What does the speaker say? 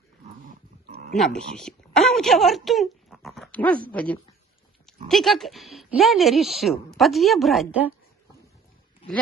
На, Бусюсик. А, у тебя во рту. Господи. Ты как Ляля решил по две брать, да?